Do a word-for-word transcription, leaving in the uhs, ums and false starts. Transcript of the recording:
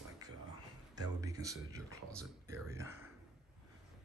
Like uh, that would be considered your closet area.